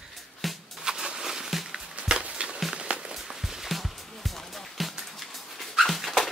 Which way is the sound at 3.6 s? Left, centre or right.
Centre.